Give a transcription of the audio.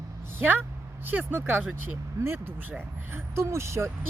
Я, чесно кажучи, не дуже. Тому що